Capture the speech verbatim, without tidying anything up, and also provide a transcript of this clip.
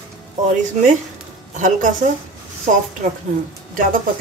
और इसमें हल्का सा सॉफ्ट रखना है, ज़्यादा पतला।